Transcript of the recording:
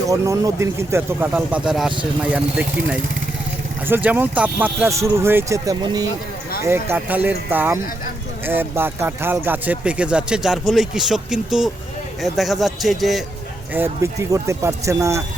অন্য অন্য দিন কিন্তু এত কাঁঠাল বাজারে আসে নাই, আমি দেখি নাই। আসলে যেমন তাপমাত্রা শুরু হয়েছে তেমনই কাঁঠালের দাম বা কাঁঠাল গাছে পেকে যাচ্ছে, যার ফলে কৃষক কিন্তু দেখা যাচ্ছে যে বিক্রি করতে পারছে না।